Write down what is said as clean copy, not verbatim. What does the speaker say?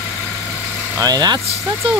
I mean, that's a